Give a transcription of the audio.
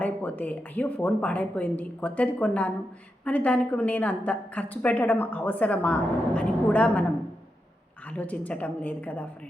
పాడైపోతే, అయ్యో ఫోన్ పాడైపోయింది, కొత్తది కొన్నాను, మరి దానికి నేను అంత ఖర్చు పెట్టడం అవసరమా అని కూడా మనం ఆలోచించటం లేదు కదా ఫ్రెండ్.